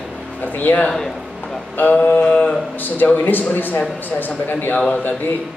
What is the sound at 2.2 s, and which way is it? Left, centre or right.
Mantra, left.